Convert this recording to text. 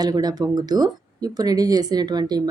కూడా పొంగుతూ ఇప్పుడు రెడీ చేసినటువంటి.